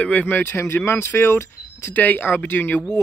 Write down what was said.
With Motorhomes in Mansfield. Today I'll be doing your